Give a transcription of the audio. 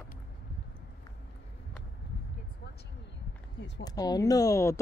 It's watching you. It's watching Oh you. No.